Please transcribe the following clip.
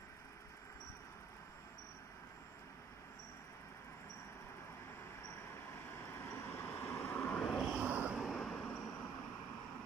(no speech)